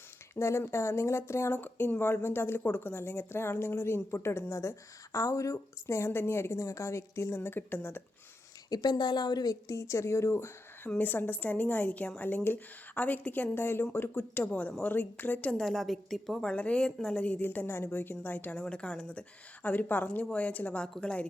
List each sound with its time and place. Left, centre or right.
0.3 s speech: left
8.7 s speech: left
10.8 s a woman's voice: left
15.5 s a woman's voice: centre; by 18.5 s left
18.5 s a woman's voice: centre